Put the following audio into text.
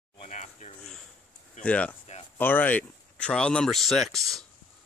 One after we Yeah. All right, trial number 6.